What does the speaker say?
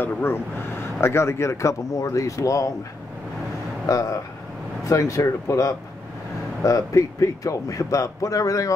Other room. I got to get a couple more of these long things here to put up. Pete told me about put everything.